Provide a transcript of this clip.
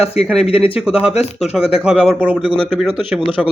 আজকে এখানে বিদায় নিচ্ছি, খোদা হাফেজ। তো সঙ্গে দেখা হবে আবার পরবর্তী কোনো একটা ভিডিওতে। সে বন্ধু সকলে।